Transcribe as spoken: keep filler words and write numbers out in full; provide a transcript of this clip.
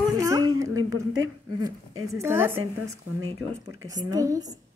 Pues sí, lo importante es estar atentas con ellos, porque si no,